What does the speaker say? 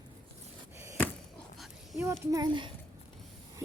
Опа. І от в мене.